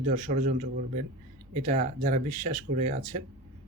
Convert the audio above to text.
দেওয়ার ষড়যন্ত্র করবেন, এটা যারা বিশ্বাস করে আছেন।